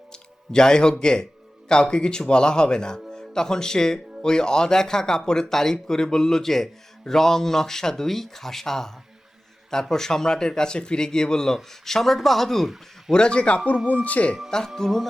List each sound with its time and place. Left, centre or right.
0.1 s a sound: centre
0.9 s speech: centre
9.9 s speech: centre
13.1 s a man's voice: centre
14.8 s music: centre